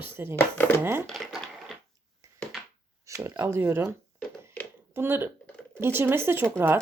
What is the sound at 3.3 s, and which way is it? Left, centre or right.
Speech, right.